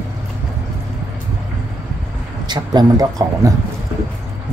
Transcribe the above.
Tshaj plaws mus nraub qaum na.